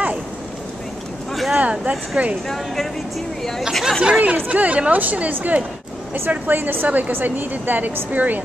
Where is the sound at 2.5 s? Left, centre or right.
Centre.